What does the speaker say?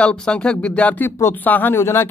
अल्पसंख्यक विद्यार्थी प्रोत्साहन योजना।